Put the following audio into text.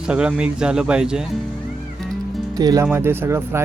सगळं मिक्स झालं पाहिजे. तेलामध्ये सगळं फ्राय.